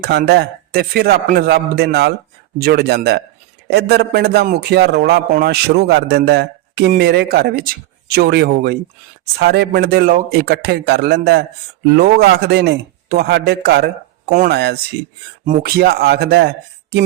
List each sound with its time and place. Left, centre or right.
0.0 s a man's voice: right